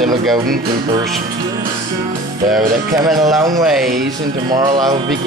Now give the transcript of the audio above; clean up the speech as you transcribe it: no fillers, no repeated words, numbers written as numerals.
Little golden Fwooper. So they're coming a long ways, and tomorrow I'll be